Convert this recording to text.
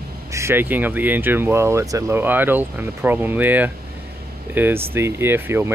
Shaking of the engine while it's at low idle, and the problem there is the air fuel.